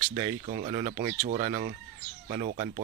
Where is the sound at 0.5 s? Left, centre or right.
Right.